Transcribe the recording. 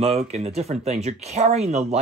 Smoke and the different things. You're carrying the light.